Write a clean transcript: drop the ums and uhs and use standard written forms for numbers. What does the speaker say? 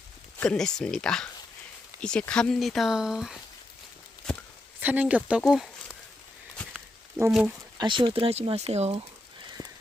끝냈습니다. 이제 갑니다. 사는 게 없다고 너무 아쉬워들 하지 마세요.